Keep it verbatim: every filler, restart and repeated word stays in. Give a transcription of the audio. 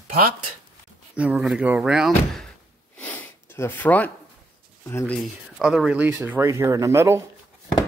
Popped. Then we're gonna go around to the front, and the other release is right here in the middle.